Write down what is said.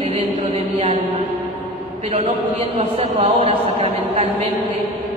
Dentro de mi alma, pero no pudiendo hacerlo ahora sacramentalmente,